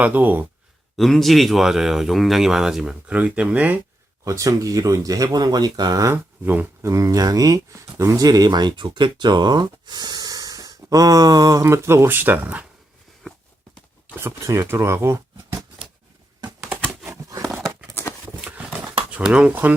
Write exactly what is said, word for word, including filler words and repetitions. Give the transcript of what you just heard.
하더라도 음질이 좋아져요. 용량이 많아지면. 그렇기 때문에 거치형 기기로 이제 해보는 거니까 용, 음량이, 음질이 많이 좋겠죠. 어, 한번 뜯어봅시다. 소프트는 이쪽으로 하고 전용 컨.